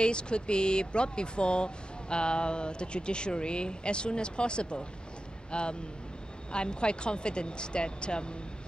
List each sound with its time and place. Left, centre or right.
0.0 s speech: left